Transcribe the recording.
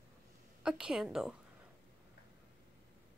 A candle.